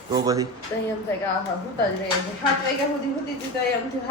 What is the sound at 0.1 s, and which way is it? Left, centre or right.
Speech, centre.